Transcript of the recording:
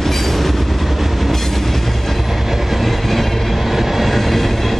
(no speech)